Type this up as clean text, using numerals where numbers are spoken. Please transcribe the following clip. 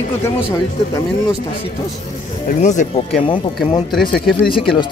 Encontramos ahorita también unos tacitos, algunos de Pokémon, Pokémon 3. El jefe dice que los